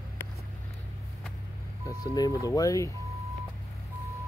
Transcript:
That's the name of the way.